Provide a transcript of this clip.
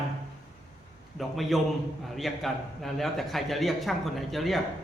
ดอกมะยมเรียกกันนะแล้วแต่ใครจะเรียกช่างคนไหนจะเรียก